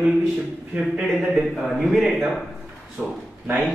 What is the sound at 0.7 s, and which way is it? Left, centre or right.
Speech, centre.